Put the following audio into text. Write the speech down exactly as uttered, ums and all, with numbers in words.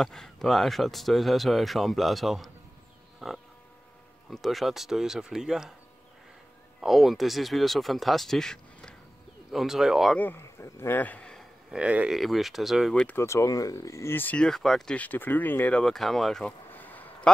Da auch schaut's, da ist auch so ein Schaumblasal. Und da schaut's, da ist ein Flieger. Oh, und das ist wieder so fantastisch. Unsere Augen, ne, äh, eh, wurscht. Also ich wollte gerade sagen, ich sehe praktisch die Flügel nicht, aber die Kamera schon.